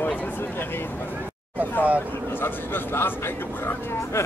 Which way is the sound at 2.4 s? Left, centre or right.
Left.